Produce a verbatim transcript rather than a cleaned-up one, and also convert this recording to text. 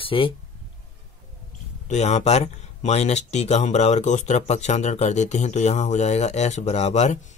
से। तो यहाँ पर माइनस टी का हम बराबर के उस तरफ पक्षांतरण कर देते हैं, तो यहाँ हो जाएगा एस बराबर।